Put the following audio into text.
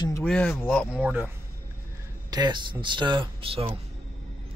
We have a lot more to test and stuff, so.